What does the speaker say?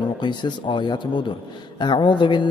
O'qiysiz. Oyat budur. A'udhu.